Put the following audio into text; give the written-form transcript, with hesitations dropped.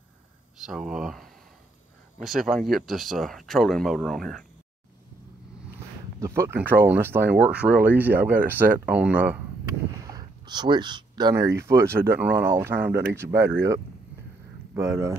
So let me see if I can get this trolling motor on here. The foot control on this thing works real easy. I've got it set on the switch down there your foot so it doesn't run all the time, doesn't eat your battery up. But